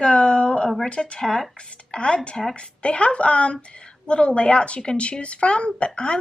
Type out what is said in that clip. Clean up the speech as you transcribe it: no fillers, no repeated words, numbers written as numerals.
Go over to text, add text. They have little layouts you can choose from, but I